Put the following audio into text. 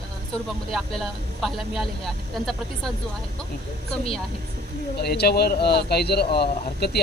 स्वरूपामध्ये आपल्याला पाहायला मिळालेले आहेत. त्यांचा प्रतिसाद जो आहे तो कमी आहे. तर याच्यावर काही जर हरकती.